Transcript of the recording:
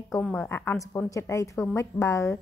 កុំអន់ស្រពន់ចិត្តអីធ្វើម៉េចបើ។